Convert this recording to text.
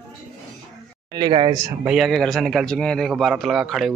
Finally guys भैया के घर से निकल चुके हैं, देखो बारात लगा खड़े हुए।